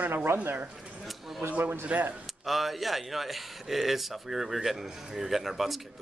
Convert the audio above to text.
On a run there. What went to that? Yeah, you know, it's tough. We were getting our butts kicked.